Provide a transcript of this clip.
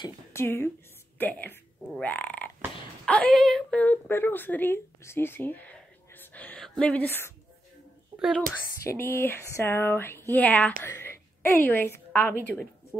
To do stuff right. I am in Middle City, CC. Live in this little city, so yeah. Anyways, I'll be doing.